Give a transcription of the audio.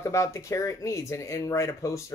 About the carrot needs and write a poster.